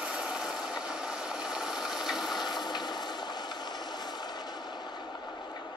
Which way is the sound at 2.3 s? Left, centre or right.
Left.